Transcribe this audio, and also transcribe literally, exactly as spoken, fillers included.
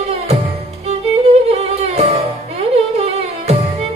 (no speech)